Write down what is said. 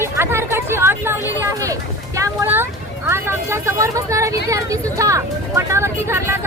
आधार कार्डची अट लावलेली आहे. त्यामुळं आज आमच्या समोर बसणारा विद्यार्थी सुद्धा पटावरती धरला.